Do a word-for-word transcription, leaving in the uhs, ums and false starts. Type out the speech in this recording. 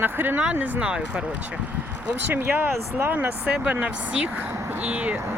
Нахрена, не знаю, короче. В общем, я зла на себе, на всіх і.